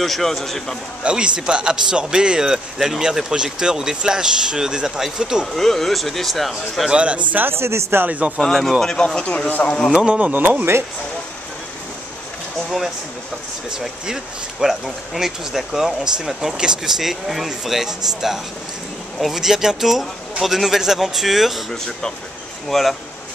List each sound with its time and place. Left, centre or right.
0.0 s a man's voice: centre
1.0 s speech: right
5.5 s a man's voice: centre
6.9 s speech: right
7.3 s speech: right
8.0 s speech: right
8.5 s a man's voice: centre
8.8 s speech: centre
9.5 s speech: left
9.9 s speech: right
12.6 s a man's voice: centre
21.6 s speech: centre
22.7 s a man's voice: centre